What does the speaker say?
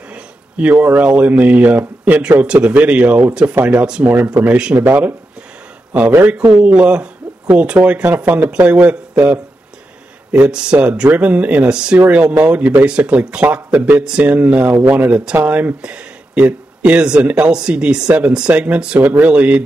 URL in the intro to the video to find out some more information about it. Very cool toy, kind of fun to play with. It's driven in a serial mode. You basically clock the bits in one at a time. It is an LCD 7 segment, so it really